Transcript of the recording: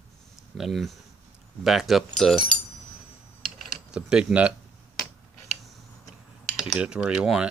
Then back up the big nut to get it to where you want it.